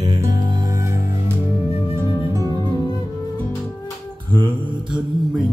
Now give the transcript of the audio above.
Em thơ thân mình.